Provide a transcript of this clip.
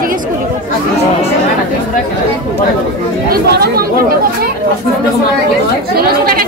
জিজ্ঞেস করি। 1600 টাকা।